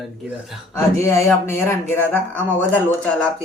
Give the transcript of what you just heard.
આ જે આ આપણે હેરાન કર્યા હતા, આમાં વધારે લોચા લાગતી.